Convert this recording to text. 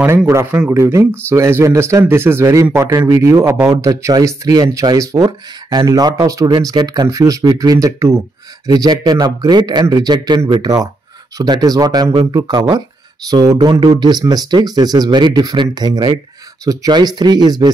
Morning, good afternoon, good evening. So as you understand, this is very important video about the choice 3 and choice 4, and lot of students get confused between the two, reject and upgrade and reject and withdraw. So that is what I am going to cover. So don't do these mistakes. This is very different thing, right? So choice 3 is